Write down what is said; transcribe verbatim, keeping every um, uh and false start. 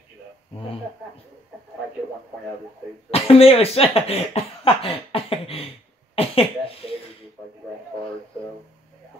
Mm. Might get one point out of this stage. 没有事。 That Vader's just like rock hard, so.